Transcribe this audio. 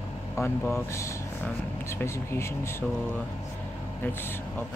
Unbox specifications. So let's open.